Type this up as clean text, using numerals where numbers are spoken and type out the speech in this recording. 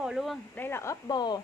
Luôn, đây là Oppo.